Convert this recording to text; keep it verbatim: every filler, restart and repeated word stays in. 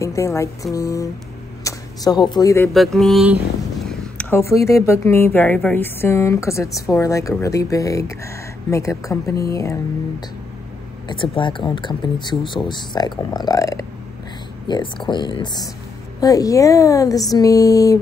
Think they liked me. So hopefully they book me. Hopefully they book me very, very soon, because it's for like a really big makeup company and it's a black owned company too. So it's just like, oh my God. Yes, queens. But yeah, this is me.